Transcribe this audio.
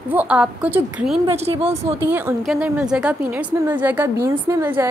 वो आपको जो ग्रीन वेजिटेबल्स होती हैं उनके अंदर मिल जाएगा, पीनट्स में मिल जाएगा, बीन्स में मिल जाएगा।